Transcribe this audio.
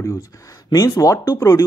Means what to produce.